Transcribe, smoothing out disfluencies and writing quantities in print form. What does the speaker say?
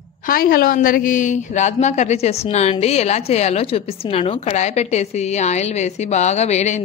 Hi hello అందరికీ, rajma curry చేస్తున్నా అండి. ఎలా చేయాలో చూపిస్తున్నాను. కడాయి పెట్టేసి ఆయిల్ వేసి బాగా వేడైన.